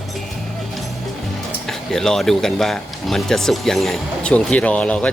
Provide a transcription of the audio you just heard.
เดี๋ยวรอดูกันว่ามันจะสุกยังไง ช่วงที่รอเราก็